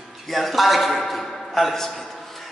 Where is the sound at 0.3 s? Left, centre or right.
Centre.